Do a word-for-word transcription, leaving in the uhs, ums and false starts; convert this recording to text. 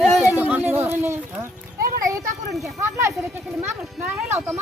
এবারে এটা করুন কে? পাগলা হইছে রে, খালি মানুষ না হেলাও তো।